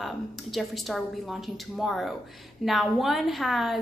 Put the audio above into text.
Jeffree Star will be launching tomorrow. Now, one has